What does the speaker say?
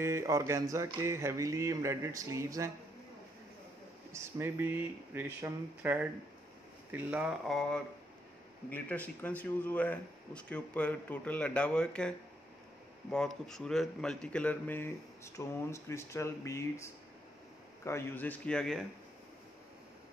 Organza के heavily embroidered sleeves हैं। इसमें भी रेशम, थ्रेड, तिल्ला और glitter sequence use हुआ है। उसके ऊपर टोटल अड्डा वर्क है। बहुत खूबसूरत मल्टी कलर में stones, crystal, beads का यूजेज किया गया है।